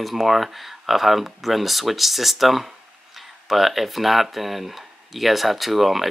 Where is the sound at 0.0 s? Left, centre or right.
Centre.